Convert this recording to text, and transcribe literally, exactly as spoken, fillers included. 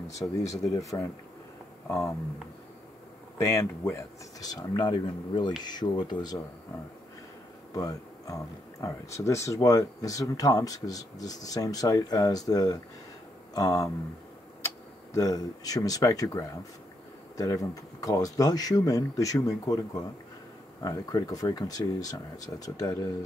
So these are the different um, bandwidths. I'm not even really sure what those are. All right. But, um, all right, so this is what, this is from Tomsk, because this is the same site as the, um, the Schumann spectrograph that everyone calls the Schumann, the Schumann, quote unquote. All right, the critical frequencies. All right, so that's what that is.